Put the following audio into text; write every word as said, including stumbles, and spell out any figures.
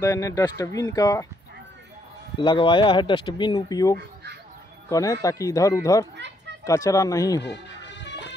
ने डस्टबिन का लगवाया है, डस्टबिन उपयोग करें ताकि इधर उधर कचरा नहीं हो।